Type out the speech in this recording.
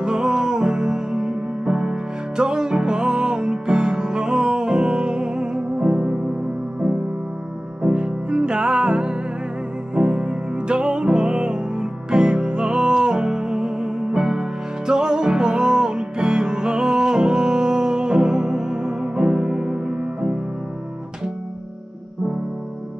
Alone. Don't wanna be alone. And I don't wanna be alone. Don't wanna be alone.